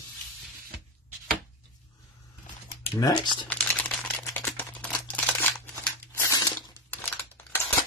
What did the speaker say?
Next.